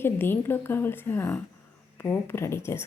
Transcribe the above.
ఇక దీంట్లో కావలసిన పోపు రెడీ చేసుకో.